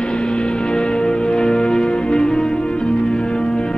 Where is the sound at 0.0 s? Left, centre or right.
Centre.